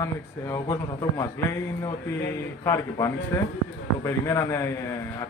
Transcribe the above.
Ο κόσμος αυτό που μας λέει είναι ότι χάρηκε που άνοιξε, το περιμένανε.